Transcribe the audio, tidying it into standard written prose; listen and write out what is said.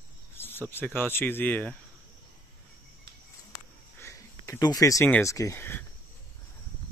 सबसे ख़ास चीज़ ये है कि टू फेसिंग है इसकी।